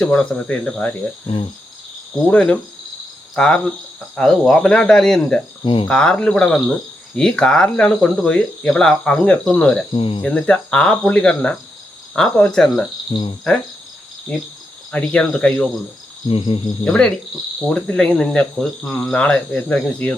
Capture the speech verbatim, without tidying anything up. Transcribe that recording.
പോണ സമയത്ത് എന്റെ ഭാര്യ ഉം. കൂടുതലും കാറിൽ, അത് ഓമനാടാലിയന്റെ ഉം. കാറിൽ ഇവിടെ വന്ന് ഈ കാറിലാണ് കൊണ്ടുപോയി എവിടെ അങ്ങ് എത്തുന്നവരെ. ഉം. എന്നിട്ട് ആ പുള്ളിക്കാരനെ, ആ പോച്ചേരനെ ഉം. ഏ ഈ അടിക്കാനായിട്ട് കൈ നോക്കുന്നു. ഉം. ഉം. ഉം. എവിടെ അടി കൊടുത്തില്ലെങ്കിൽ നിന്നെ കൊ- ഉം, നാളെ എന്തെങ്കിലും ചെയ്യും.